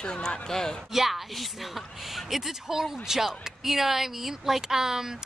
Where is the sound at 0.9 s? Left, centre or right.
Centre.